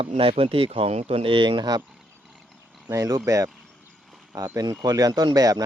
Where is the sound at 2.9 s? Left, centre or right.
Right.